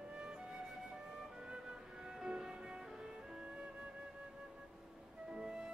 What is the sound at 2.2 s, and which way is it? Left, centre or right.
Music, centre.